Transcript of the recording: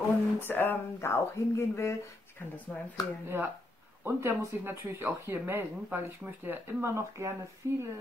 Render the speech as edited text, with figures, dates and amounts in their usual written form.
Und da auch hingehen will, ich kann das nur empfehlen. Ja, und der muss sich natürlich auch hier melden, weil ich möchte ja immer noch gerne viele